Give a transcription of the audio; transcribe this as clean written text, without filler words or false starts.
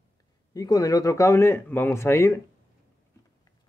Y con el otro cable vamos a ir